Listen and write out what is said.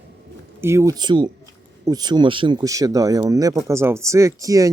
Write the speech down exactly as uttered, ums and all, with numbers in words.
І оцю, оцю машинку ще, да, я вам не показав. Це Kia.